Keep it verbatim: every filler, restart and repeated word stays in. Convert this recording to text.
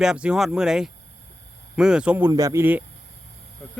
แบบสิฮอดมื้อใด มื้อสมบูรณ์แบบอีหลี ก็